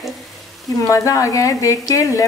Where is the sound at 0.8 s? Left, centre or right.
Left.